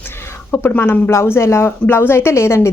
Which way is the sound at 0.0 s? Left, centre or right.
Left.